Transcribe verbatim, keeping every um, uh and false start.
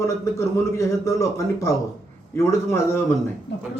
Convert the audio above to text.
करमणुकीच्या ह्यातनं लोकांनी पाहावं, एवढंच माझं म्हणणं आहे.